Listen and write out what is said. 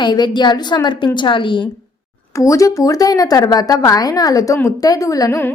నైవేద్యాలు సమర్పించాలి. పూజ పూర్తయిన తర్వాత వాయనాలతో ముత్తైదువులను